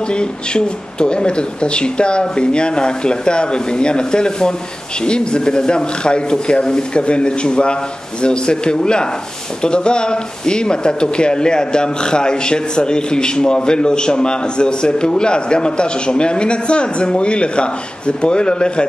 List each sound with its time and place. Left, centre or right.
0.1 s speech: left